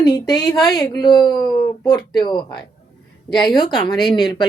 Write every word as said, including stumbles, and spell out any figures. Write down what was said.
নিতেই হয়, এগুলো পরতেও হয়। যাই হোক, আমার এই নেল।